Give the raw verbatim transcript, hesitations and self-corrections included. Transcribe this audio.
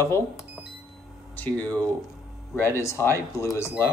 Level to red is high, blue is low.